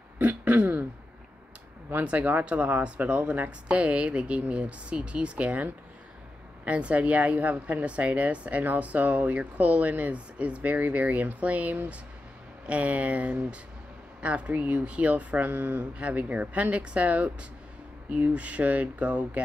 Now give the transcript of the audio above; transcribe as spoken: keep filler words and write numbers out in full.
Once I got to the hospital the next day, they gave me a C T scan and said, yeah, you have appendicitis, and also your colon is, is very, very inflamed, and after you heal from having your appendix out, you should go get